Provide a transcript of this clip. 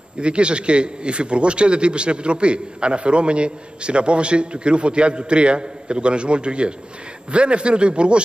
Η δική σας και η Υφυπουργός, ξέρετε τι είπε στην Επιτροπή, αναφερόμενη στην απόφαση του κυρίου Φωτιάδη του 3 για τον κανονισμό λειτουργίας. Δεν ευθύνεται ο Υπουργός.